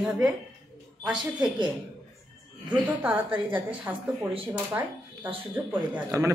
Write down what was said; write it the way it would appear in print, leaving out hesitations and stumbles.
এভাবে পাশে থেকে দ্রুত তাড়াতাড়ি যাতে স্বাস্থ্য পরিষেবা পায় তার সুযোগ করে দেওয়া। তার মানে।